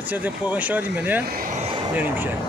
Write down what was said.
Dep qoyǵan shıǵar deymen, ya? Menimshe.